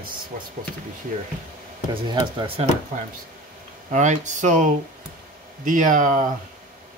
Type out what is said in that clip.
What's supposed to be here because it has the center clamps. All right, so the